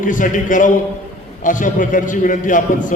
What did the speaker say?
साठी करावं अशा प्रकारची विनंती आपण.